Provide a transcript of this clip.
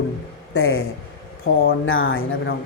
แต่พอนายนะพี่น้อง